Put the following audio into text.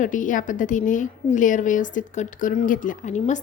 शेवटी या पद्धतीने लेअर व्यवस्थित कट करून घेतल्या आणि मस्त.